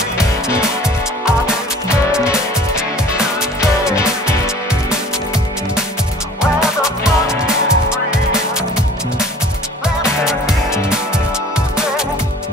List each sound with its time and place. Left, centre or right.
0.2 s music: centre
3.6 s music: centre
6.4 s music: centre
10.2 s music: centre